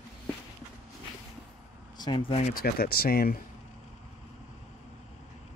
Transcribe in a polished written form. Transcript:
Same thing, it's got that same